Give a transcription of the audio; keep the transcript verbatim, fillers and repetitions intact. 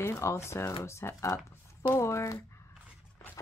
Did also set up for.